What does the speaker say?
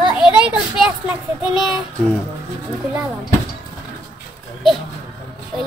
এটাই কল পেঁয়াজ নাকছে তিনে। খুলালাম।